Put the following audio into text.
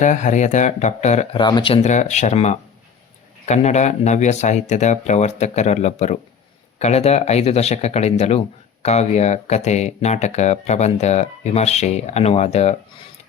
ಹರೆಯದ ಡಾಕ್ಟರ್ ರಾಮಚಂದ್ರ ಶರ್ಮಾ ಕನ್ನಡ ನವ್ಯ ಸಾಹಿತ್ಯದ ಪ್ರವರ್ತಕರಲ್ಲೊಬ್ಬರು. ಕಳೆದ 5 ದಶಕಗಳಿಂದಲೂ ಕಾವ್ಯ, ಕಥೆ, ನಾಟಕ, ಪ್ರಬಂಧ, ವಿಮರ್ಶೆ, ಅನುವಾದ.